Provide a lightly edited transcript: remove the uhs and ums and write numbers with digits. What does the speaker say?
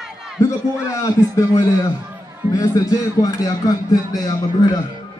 Big up all the artists them over there. Me say Jake one there, content there, my brother.